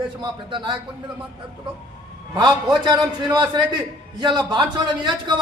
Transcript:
మా పెద్ద నాయకుని మీద మాట్లాడుతున్నాం. మా పోచారం శ్రీనివాసరెడ్డి ఇవాళ బాన్సువాడ నియోజకవర్గ.